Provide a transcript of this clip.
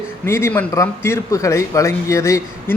நீதிமன்றம் தீர்ப்புகளை வழங்கியது.